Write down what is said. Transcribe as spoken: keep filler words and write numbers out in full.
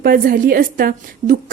झाली असता दुःख.